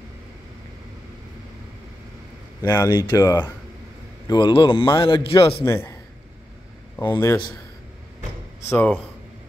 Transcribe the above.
Now I need to do a little minor adjustment on this so